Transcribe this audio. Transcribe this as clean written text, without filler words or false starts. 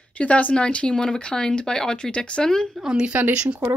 2019 One of a Kind by Audrey Dixon on the Foundation Quarter.